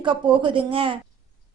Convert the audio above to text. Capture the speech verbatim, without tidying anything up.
போகுதுங்க.